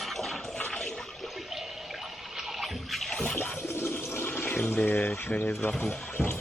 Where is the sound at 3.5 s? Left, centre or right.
Left.